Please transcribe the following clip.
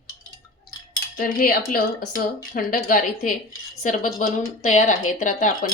तर हे आपलं असं थंडगार इथे सरबत बनवून तयार आहे. तर आता आपण